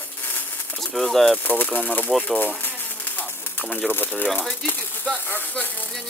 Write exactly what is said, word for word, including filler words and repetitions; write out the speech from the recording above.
Розповідає про виконану роботу командиру батальйону. Зайдите сюда. А, кстати, у меня не